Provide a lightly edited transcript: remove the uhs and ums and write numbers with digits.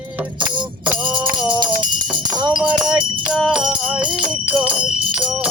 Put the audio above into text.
দুঃখ, আমার একটাই কষ্ট।